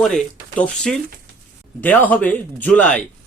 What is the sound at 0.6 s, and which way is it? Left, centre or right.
Speech, centre.